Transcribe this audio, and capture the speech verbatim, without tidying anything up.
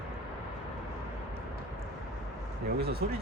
여기서 소리.